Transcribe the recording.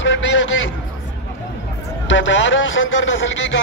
नहीं होगी। तो दारू शंकर नस्ल की।